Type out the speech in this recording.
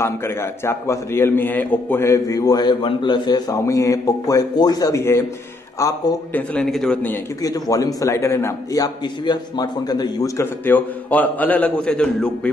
काम करेगा। चाहे आपके पास Realme है, Oppo है, Vivo है, OnePlus है, Xiaomi है, Poco है, कोई सा भी है, आपको टेंशन लेने की जरूरत नहीं है, क्योंकि ये जो वॉल्यूम स्लाइडर है ना, ये आप किसी भी स्मार्टफोन के अंदर यूज कर सकते हो और अलग अलग उसे जो लुक भी।